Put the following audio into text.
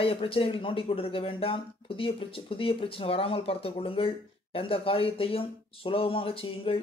பழைய பிரச்சனைகள் நோண்டிக் கொண்டிருக்க வேண்டாம். புதிய பிரச்சனை வராமல் பார்த்துக் கொள்ளுங்கள். எந்த காரியத்தையும் சுலபமாக செய்யுங்கள்.